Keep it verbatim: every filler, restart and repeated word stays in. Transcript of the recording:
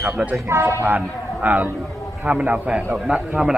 ครับเราจะเห็นสะพานอ่าข้ามแม่น้ำแควเอ่อข้ามแม่